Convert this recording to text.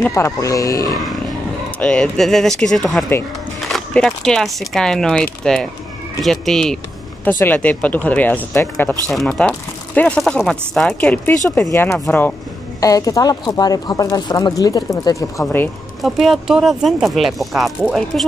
Είναι πάρα πολύ, δεν σκίζει το χαρτί. Πήρα κλασικά εννοείται, γιατί τα σελατέιπ παντού χρειάζεται, κακά τα ψέματα. Πήρα αυτά τα χρωματιστά και ελπίζω, παιδιά, να βρω και τα άλλα που είχα πάρει την άλλη φορά με glitter και με τέτοια που είχα βρει, τα οποία τώρα δεν τα βλέπω κάπου. Ελπίζω.